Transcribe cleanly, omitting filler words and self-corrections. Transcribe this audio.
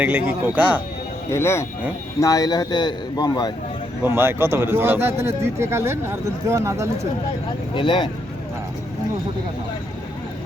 এগুলো কি কোকা? এলে? হ্যাঁ? না, এলে হতে বোম্বাই। বোম্বাই কত করে জোড়া? তাহলে 2 টাকা নেন, আর যদি দেওয়া না তাহলে চলবে। এলে 1500 টাকা দাম।